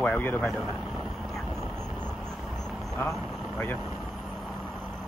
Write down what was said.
Quẹo vô đường này được nè. Đó, quẹo vô.